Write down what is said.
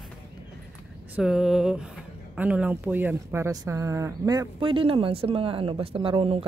So, ano lang po yan para sa, pwede naman sa mga ano, basta marunong ka.